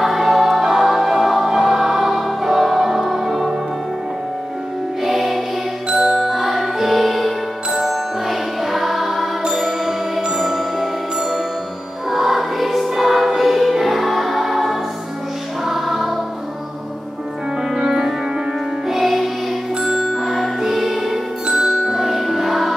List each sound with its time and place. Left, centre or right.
0.0 s choir: centre
5.0 s music: centre
5.9 s music: centre
12.1 s music: centre
17.6 s music: centre
21.5 s music: centre
22.1 s music: centre